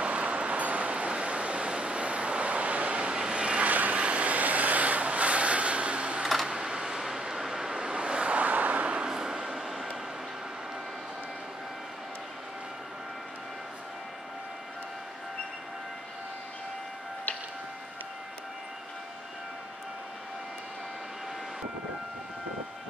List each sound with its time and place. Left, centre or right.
0.0 s vehicle: right
3.0 s vehicle: right
3.3 s vehicle: right
3.6 s vehicle: right
4.0 s vehicle: right
6.4 s a sound: centre
7.0 s vehicle: centre
7.7 s vehicle: right
8.5 s vehicle: right
9.0 s a sound: right
9.7 s vehicle: centre